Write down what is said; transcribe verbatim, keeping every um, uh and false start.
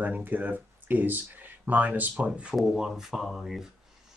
Learning curve is minus zero point four one five.